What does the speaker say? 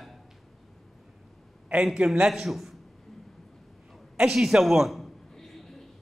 عينكم لا تشوف. إيش يسوون؟